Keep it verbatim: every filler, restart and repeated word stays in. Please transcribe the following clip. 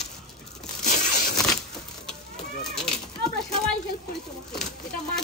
আমরা সবাই হেল্প করি তোমাকে। এটা মা।